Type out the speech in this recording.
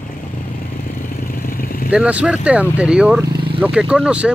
De la suerte anterior, lo que conocemos.